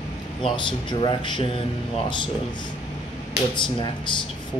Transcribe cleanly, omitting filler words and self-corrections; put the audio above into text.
Loss of direction, loss of what's next.